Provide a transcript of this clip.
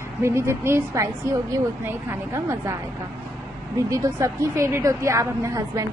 भिंडी जितनी स्पाइसी होगी उतना ही खाने का मज़ा आएगा। भिंडी तो सबकी फेवरेट होती है। आप अपने हस्बैंड।